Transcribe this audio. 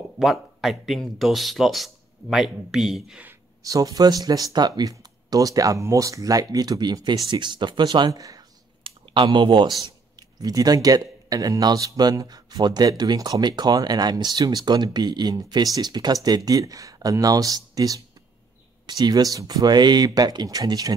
What I think those slots might be. So first, let's start with those that are most likely to be in Phase 6. The first one, Armor Wars. We didn't get an announcement for that during Comic Con, and I'm assuming it's going to be in Phase 6 because they did announce this series way back in 2020.